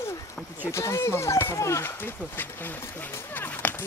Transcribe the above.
Это что, и потом с мамой на собрании встретилась, я говорю, конечно,